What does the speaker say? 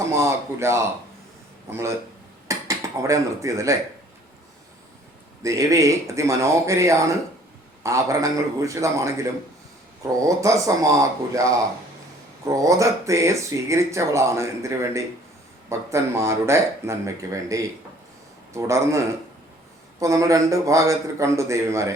സമാകുല നമ്മൾ അവിടെ നിർത്തിയതല്ലേ. ദേവി അതിമനോഹരിയാണ്, ആഭരണങ്ങൾ വിഭൂഷിതമാണെങ്കിലും ക്രോധസമാകുല, ക്രോധത്തെ സ്വീകരിച്ചവളാണ്. എന്തിനു വേണ്ടി? ഭക്തന്മാരുടെ നന്മയ്ക്ക് വേണ്ടി. തുടർന്ന് ഇപ്പോൾ നമ്മൾ രണ്ട് ഭാഗത്തിൽ കണ്ടു ദേവിമാരെ.